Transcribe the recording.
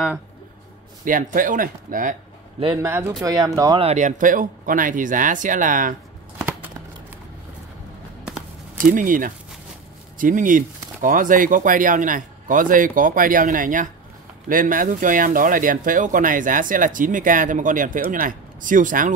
Đèn phễu này. Đấy. Lên mã giúp cho em đó là đèn phễu. Con này thì giá sẽ là 90.000 à. 90.000. Có dây có quay đeo như này, có dây có quay đeo như này nhá. Lên mã giúp cho em đó là đèn phễu, con này giá sẽ là 90k cho một con đèn phễu như này, siêu sáng luôn.